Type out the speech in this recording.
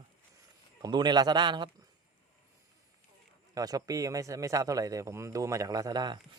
ผมดูใน Lazada นะครับ ก็ Shopee ไม่ทราบเท่าไหร่แต่ผมดูมาจาก Lazada.